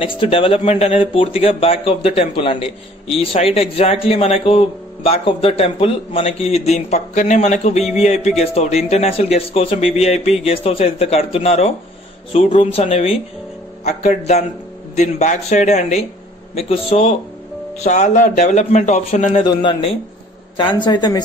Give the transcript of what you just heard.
Next development అనేది పూర్తిగా back of the temple అండి. ఈ సైట్ ఎగ్జాక్ట్లీ మనకు back of the temple, మనకి దీని పక్కనే మనకు VVIP guest house, international guest కోసం VVIP guest house ఏదైతే కడుతున్నారో సూట్ రూమ్స్ అనేవి అక్కడ దీని బ్యాక్ సైడే అండి మీకు. సో చాలా డెవలప్మెంట్ ఆప్షన్ అనేది ఉందండి. ఛాన్స్ అయితే మిస్.